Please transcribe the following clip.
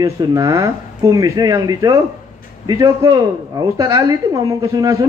Sunnah, kumisnyo yang dicukur. Nah, Ustaz Ali tu ngomong ke sunnah-sunnah.